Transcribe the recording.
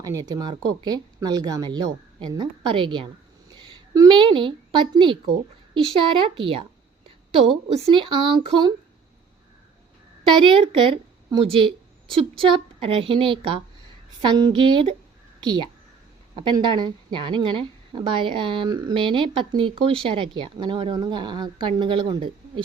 അനിയത്തിമാർക്കോ ഒക്കെ നൽകാമല്ലോ എന്ന് പറയുകയാണ്. മേനെ പത്നി കോ ഇഷാര കിയ തോ ഉസ്നെ ആംഖോം തരേർ കർ മുझे ചുപ്ചാപ് രഹനെ കാ സങ്കേത് കിയ. അപ്പം എന്താണ്, ഞാനിങ്ങനെ മേനെ പത്നിക്കോ ഇഷാര കിയ, അങ്ങനെ ഓരോന്നും കണ്ണുകൾ കൊണ്ട്.